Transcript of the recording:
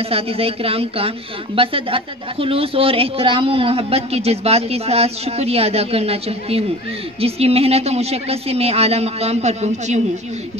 असातिज़ा इकराम का बसद खुलूस और एहतराम व मोहब्बत के जज्बात के साथ शुक्रिया अदा करना चाहती हूँ, जिसकी मेहनत और मुशक्क़त से मैं आला मकाम पर पहुँची हूँ।